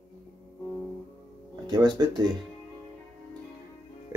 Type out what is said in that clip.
Aqui é o SPT.